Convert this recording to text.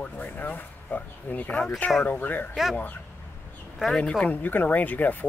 Right now, but then you can have your chart over there if you want. Very and then you can arrange. You can have 4.